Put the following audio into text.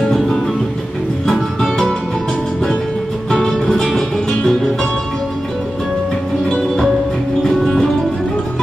(no speech)